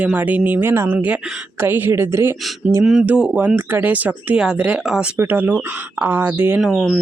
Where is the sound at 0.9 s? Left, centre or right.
Right.